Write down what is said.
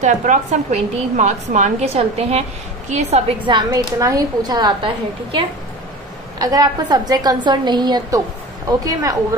तो अप्रॉक्स हम 20 मार्क्स मान के चलते हैं कि ये सब एग्जाम में इतना ही पूछा जाता है, ठीक है, अगर आपका सब्जेक्ट कंसर्न नहीं है तो। ओके, मैं ओवरऑल।